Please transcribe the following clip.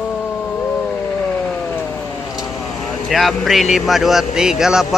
Damri 5238.